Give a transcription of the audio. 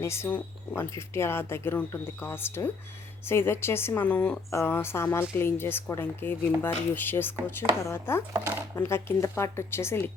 కనీసం 150 అలా దగ్గర ఉంటుంది కాస్ట్. సో ఇది వచ్చేసి మనం సామాన్లు క్లీన్ చేసుకోవడానికి Vim bar use చేసుకోవచ్చు. తర్వాత మనకు ఆ కింద పార్ట్ వచ్చేసి.